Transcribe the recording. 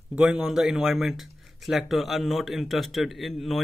Going on the environment, selector are not interested in knowing.